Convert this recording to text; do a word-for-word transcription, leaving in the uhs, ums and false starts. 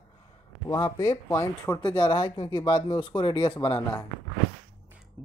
वहाँ पे पॉइंट छोड़ते जा रहा है क्योंकि बाद में उसको रेडियस बनाना है।